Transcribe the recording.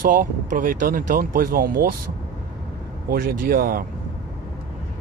Pessoal, aproveitando então depois do almoço, hoje é dia